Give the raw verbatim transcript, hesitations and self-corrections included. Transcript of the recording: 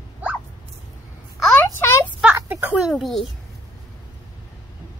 I want to try and spot the queen bee.